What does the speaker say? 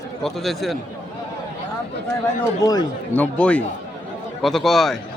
কত চাইছেন? 90। 90। কত কয়?